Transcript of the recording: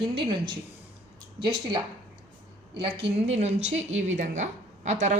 కింది నుంచి జస్ట్ ఇలా ఇలా కింది నుంచి ఈ విధంగా, ఆ తర్వాత.